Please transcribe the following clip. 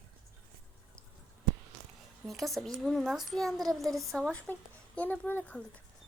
Mikasa, biz bunu nasıl uyandırabiliriz? Savaşmak yerine böyle kaldık.